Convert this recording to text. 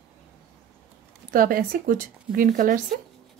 तो आप ऐसे कुछ ग्रीन कलर से।